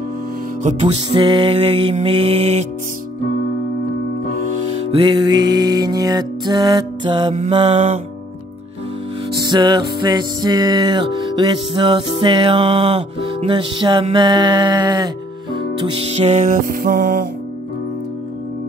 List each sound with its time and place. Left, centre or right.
0.7 s music: right
4.9 s music: centre
9.4 s music: centre; by 17.3 s right